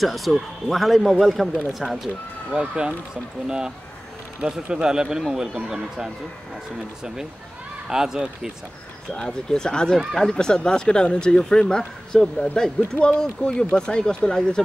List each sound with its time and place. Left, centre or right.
0.0 s speech: centre
2.5 s a man's voice: centre
7.9 s a man's voice: centre
9.1 s speech: centre
12.9 s speech: left